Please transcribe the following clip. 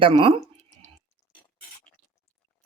చేద్దాము.